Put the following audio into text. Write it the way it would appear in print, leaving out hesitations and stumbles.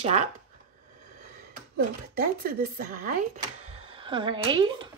Shop. I'm gonna put that to the side. All right.